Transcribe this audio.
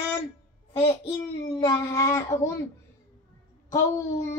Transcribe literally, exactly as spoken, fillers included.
فإنهم قوم.